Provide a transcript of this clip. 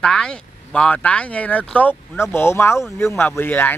Bò tái nghe nó tốt, nó bổ máu, nhưng mà bị lại.